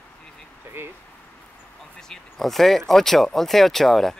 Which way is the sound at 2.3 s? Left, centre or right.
Centre.